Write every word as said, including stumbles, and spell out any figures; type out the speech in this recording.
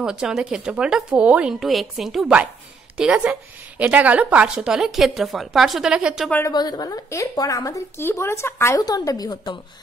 হচ্ছে আমাদের ক্ষেত্রফলটা four into x into y, ঠিক আছে? এটা গেল পার্শ্বতলের ক্ষেত্রফল। পার্শ্বতলের ক্ষেত্রফলটা বোঝাতে পারলাম। এরপর আমাদের কি বলেছে? আয়তনটা বৃহত্তম।